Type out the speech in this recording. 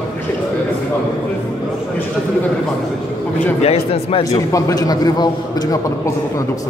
Nie życzę sobie nagrywania. Powiedziałem, Ja jestem z mediów. Jeżeli pan będzie nagrywał, będzie miał pan pozew ochrony dóbr.